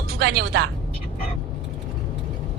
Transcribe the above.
구간이오다.